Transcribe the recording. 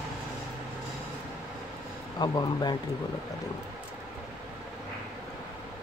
अब हम बैटरी को लगा देंगे।